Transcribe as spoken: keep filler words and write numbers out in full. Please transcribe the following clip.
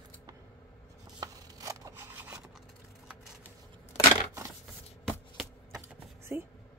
See?